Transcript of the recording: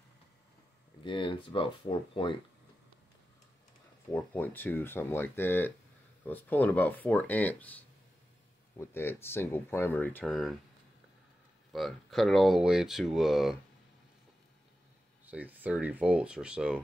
Again, it's about 4.2, something like that. So it's pulling about 4 amps with that single primary turn. If I cut it all the way to say 30 volts or so.